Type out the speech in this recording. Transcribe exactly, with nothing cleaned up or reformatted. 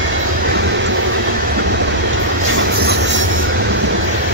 (no speech)